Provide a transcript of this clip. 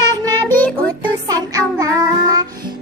Nabi utusan Allah.